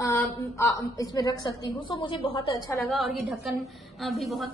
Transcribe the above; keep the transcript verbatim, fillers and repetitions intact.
आ, इसमें रख सकती हूँ। सो मुझे बहुत अच्छा लगा और ये ढक्कन भी बहुत।